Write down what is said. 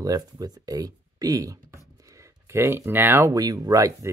Left with a B. Okay, now we write the